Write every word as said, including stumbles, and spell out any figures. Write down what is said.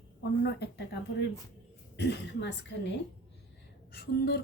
অন্য একটা কাপড়ের মাঝখানে সুন্দর।